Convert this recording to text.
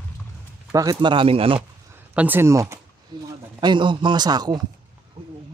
Bakit maraming ano? Pansin mo. Ayun oh, mga sako.